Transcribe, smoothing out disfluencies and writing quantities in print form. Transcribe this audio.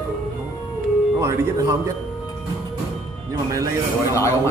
Đúng rồi, đi chích thì không chích. Nhưng mà mày lây Quay lại không?